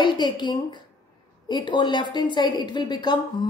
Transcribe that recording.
Taking it on left hand side, it will become.